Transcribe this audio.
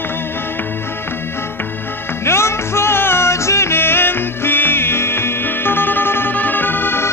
Non face niente.